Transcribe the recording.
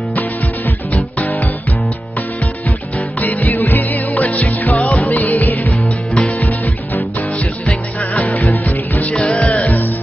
Did you hear what she called me? She thinks I'm contagious.